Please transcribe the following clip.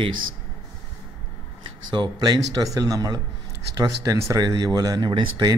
Case. So plain സ്ട്രെസ്സിൽ നമ്മൾ stress tensor എഴുതിയ പോലെ തന്നെ ഇവിടെ സ്ട്രെയിൻ.